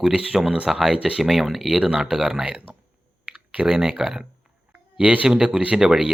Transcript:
കുരിശ് ചുമന്ന് സഹായിച്ച ശിമയോൻ ഏത് നാട്ടുകാരനായിരുന്നു? കിറേനേക്കാരൻ. യേശുവിന്റെ കുരിശിന്റെ വഴിയിൽ.